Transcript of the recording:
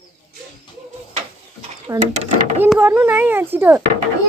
अनि इन गर्नु न है यहाँ छिटो।